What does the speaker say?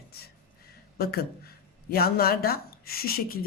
Bakın yanlarda şu şekilde.